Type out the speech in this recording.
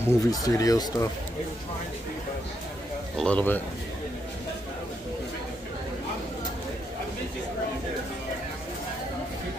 Movie studio stuff. A little bit.